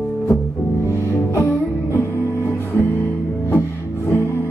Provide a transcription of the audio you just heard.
And never.